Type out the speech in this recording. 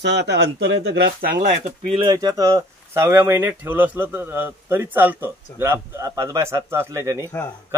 आता अंतराचा ग्राफ चांगला आहे, तर पील याच्यात 6व्या महिन्यात ठेवलं असलं तर तरी चालतं, ग्राफ 5 बाय 7चा असल्याच्याने.